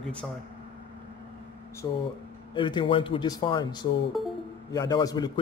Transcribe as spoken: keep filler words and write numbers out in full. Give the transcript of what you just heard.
Good sign. So everything went through just fine. So yeah, that was really quick.